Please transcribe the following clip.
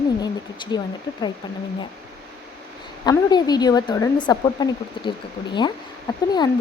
நீங்கள் இந்த கிச்சடி வந்துட்டு ட்ரை பண்ணுவீங்க. நம்மளுடைய வீடியோவை தொடர்ந்து சப்போர்ட் பண்ணி கொடுத்துட்டு இருக்கக்கூடிய அத்தனை அன்பு.